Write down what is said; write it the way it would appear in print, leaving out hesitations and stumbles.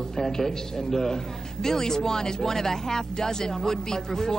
Pancakes and Billy Swan is one of a half dozen would-be performers.